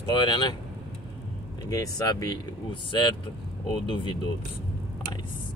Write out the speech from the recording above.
História, né? Ninguém sabe o certo ou o duvidoso. Mas.